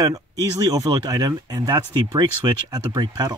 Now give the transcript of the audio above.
An easily overlooked item, and that's the brake switch at the brake pedal.